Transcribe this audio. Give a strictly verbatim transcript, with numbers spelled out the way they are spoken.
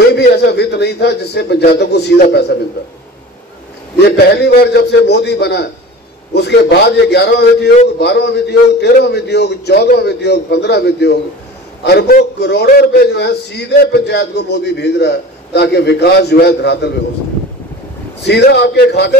कोई भी ऐसा वित्त नहीं था जिससे पंचायतों को सीधा पैसा मिलता। ये पहली बार जब से मोदी बना उसके बाद ये ग्यारहवां वित्त आयोग, बारहवां वित्त आयोग, तेरहवां वित्त आयोग, चौदहवां वित्त आयोग, पंद्रहवां वित्त आयोग, अरबों करोड़ों रुपए जो है सीधे पंचायत को मोदी भेज रहा है ताकि विकास जो है धरातल में हो सके, सीधा आपके खाते।